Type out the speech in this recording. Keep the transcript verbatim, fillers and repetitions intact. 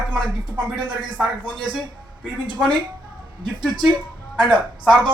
మనం గిఫ్ట్ పంపించడం జరిగింది. సార్కి ఫోన్ చేసి పిలిపించుకొని గిఫ్ట్ ఇచ్చి అండ్ సార్తో.